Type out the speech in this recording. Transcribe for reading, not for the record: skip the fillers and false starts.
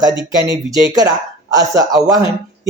मताधिक्याने विजय करा असं आवाहन.